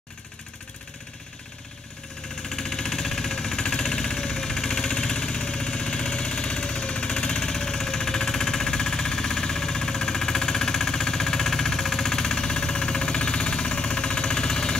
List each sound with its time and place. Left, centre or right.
2.5 s jackhammer: centre